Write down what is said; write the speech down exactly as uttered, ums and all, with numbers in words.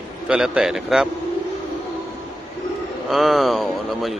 ก็แล้วแต่นะครับ อ้าวเรามาอยู่